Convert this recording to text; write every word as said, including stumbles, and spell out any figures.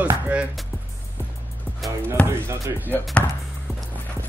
Bruh. No, no threes, no threes. Yep.